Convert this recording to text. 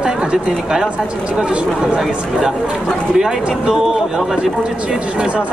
타임 가질 테니까요. 사진 찍어주시면 감사하겠습니다. 우리 하이틴도 여러 가지 포즈 취해주시면서.